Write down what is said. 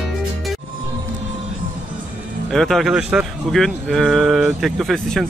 Evet arkadaşlar, bugün Teknofest için